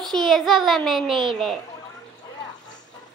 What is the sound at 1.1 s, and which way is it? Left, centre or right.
Speech, right.